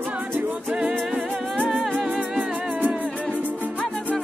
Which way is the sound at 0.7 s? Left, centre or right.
Centre.